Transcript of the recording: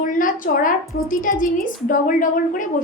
দোলনা চড়ার প্রতিটা জিনিস ডবল ডবল করে।